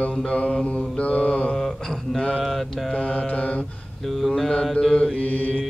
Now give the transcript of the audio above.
တော်မူသော နတ်ထံ လူနတ်တို့၏